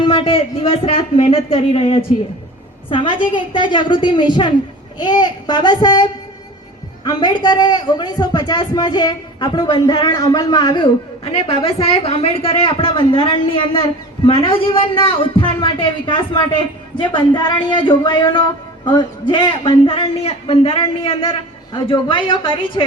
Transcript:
માટે દિવસ રાત મહેનત કરી રહ્યા છીએ. સામાજિક એકતા જાગૃતિ મિશન એ બાબા સાહેબ આંબેડકરે 1950માં જે આપણું બંધારણ અમલમાં આવ્યું અને બાબા સાહેબ આંબેડકરે આપણા બંધારણની અંદર માનવ જીવનના ઉત્થાન માટે, વિકાસ માટે જે બંધારણીય જોગવાઈઓનો જે બંધારણની અંદર જોગવાઈઓ કરી છે.